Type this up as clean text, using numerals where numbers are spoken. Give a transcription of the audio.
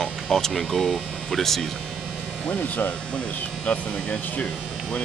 Ultimate goal for this season. When is nothing against you? When